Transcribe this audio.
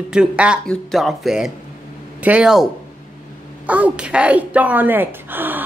To at you, Dolphin. Tail. Okay, Sonic.